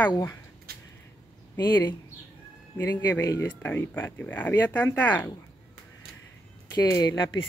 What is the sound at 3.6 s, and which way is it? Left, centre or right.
Speech, left.